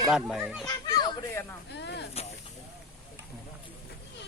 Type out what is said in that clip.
บ้านใหม่